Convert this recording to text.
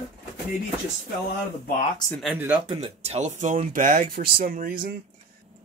Maybe it just fell out of the box and ended up in the telephone bag for some reason.